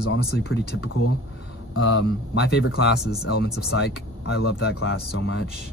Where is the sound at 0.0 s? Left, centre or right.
Left.